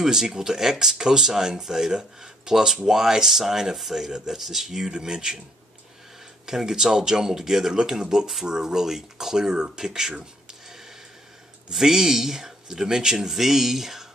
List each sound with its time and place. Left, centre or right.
0.0 s speech: centre
4.9 s speech: right
6.4 s speech: centre
11.7 s speech: centre